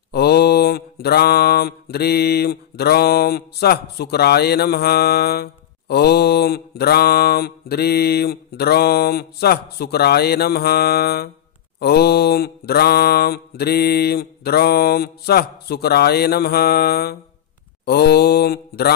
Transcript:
ॐ द्रां द्रीं द्रौं सः शुक्राय नमः। ॐ द्रां द्रीं द्रौं सः शुक्राय नमः। ॐ द्रां द्रीं द्रौं सः शुक्राय नमः। ॐ।